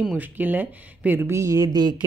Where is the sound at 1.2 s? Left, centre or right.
Right.